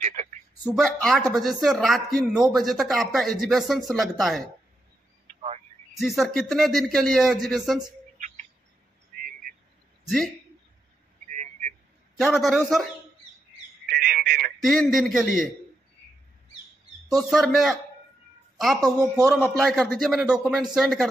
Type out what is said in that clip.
तक। सुबह 8 बजे से रात की 9 बजे तक आपका एग्जीबिशन लगता है। हाँ जी। जी सर, कितने दिन के लिए है एग्जीबिशन? 3 दिन। जी। 3 दिन। क्या बता रहे हो सर? 3 दिन। 3 दिन के लिए। तो सर मैं आप वो फॉर्म अप्लाई कर दीजिए, मैंने डॉक्यूमेंट सेंड कर।